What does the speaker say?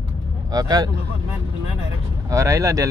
Wakati Tungekuwa tumeenda election. Raila ndiye.